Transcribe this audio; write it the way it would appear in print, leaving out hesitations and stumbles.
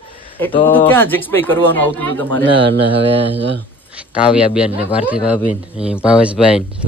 એટલું બધું ક્યાં જેક્સભાઈ કરવાનું આવતું હતું તમારે? ના ના, હવે કાવ્યા બેન ને ભારતી ભાભી ને ભાવેશભાઈ.